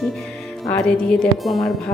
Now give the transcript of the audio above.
আর এদিকে দেখো আমার ভাত।